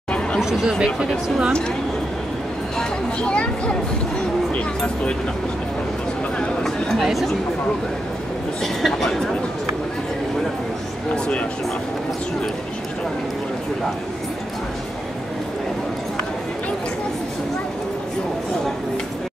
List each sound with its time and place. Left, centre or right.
0.4 s speech: centre
2.8 s speech: centre
7.0 s speech: centre
8.8 s speech: centre